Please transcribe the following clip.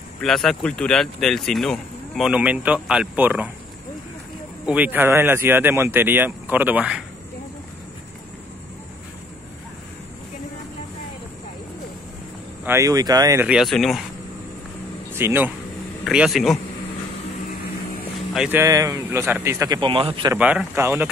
Plaza Cultural del Sinú, Monumento al Porro, ubicado en la ciudad de Montería, Córdoba. Ahí ubicada en el río Sinú. Río Sinú. Ahí están los artistas que podemos observar, cada uno.